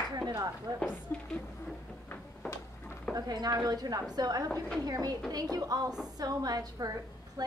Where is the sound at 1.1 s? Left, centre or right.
Left.